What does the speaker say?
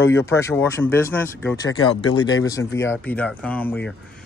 Grow your pressure washing business, go check out billydavisonvip.com. We are